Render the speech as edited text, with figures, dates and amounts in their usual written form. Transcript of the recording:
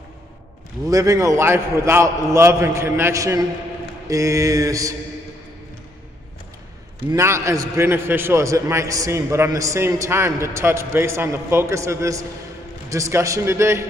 Living a life without love and connection is not as beneficial as it might seem, but on the same time, to touch base on the focus of this discussion today,